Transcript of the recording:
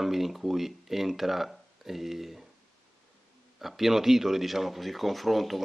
Ambiti in cui entra a pieno titolo, diciamo così, il confronto.